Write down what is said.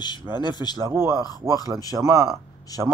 והנפש לרוח, רוח לנשמה, נשמה.